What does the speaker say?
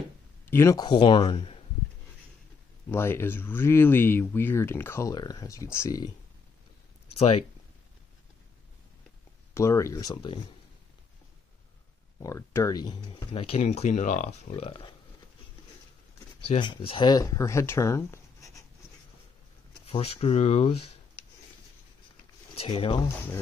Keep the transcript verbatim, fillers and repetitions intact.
Unicorn light is really weird in color, as you can see. It's like blurry or something, or dirty, and I can't even clean it off. Look at that. So yeah, his head, her head turned. Four screws. Tail. There.